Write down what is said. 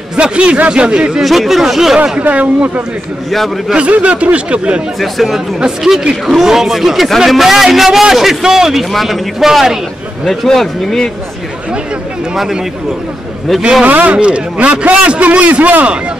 За хвіст взяли. Що ти ржеш? Козлина отрижка, блядь. Це все надумано. А скільки крові, скільки Та нема смертей на вашій совісті, Нема на мені тварі. Значок зніміть. Нема на мені крові. Значок зніміть. На кожному із вас.